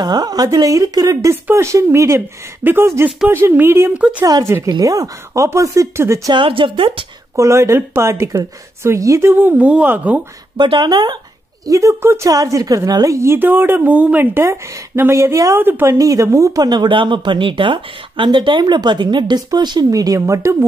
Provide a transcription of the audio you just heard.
அதுல இருக்கிற dispersion medium, because dispersion மீடியம்க்கு charge இருக்கு இல்லையா, opposite to the charge of that colloidal particle. So இதுவும் மூவ் ஆகும். பட் ஆனால் இதுக்கும் சார்ஜ் இருக்கிறதுனால இதோட மூவ்மெண்ட்டை நம்ம எதையாவது பண்ணி இதை மூவ் பண்ண விடாம பண்ணிட்டா அந்த டைம்ல பாத்தீங்கன்னா டிஸ்பர்ஷன் மீடியம் மட்டும்.